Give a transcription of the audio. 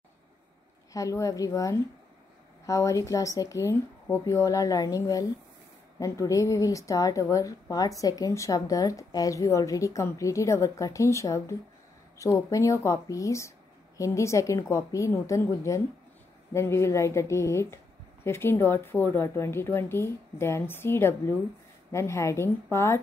Hello everyone, how are you class second? Hope you all are learning well. And today we will start our part second Shabdarth, as we already completed our Kathin Shabd. So open your copies, Hindi second copy, Nutan Gunjan. Then we will write the date 15.4.2020, then CW, then heading part.